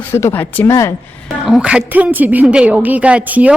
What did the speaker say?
도 봤지만 같은 집인데 여기가 지역.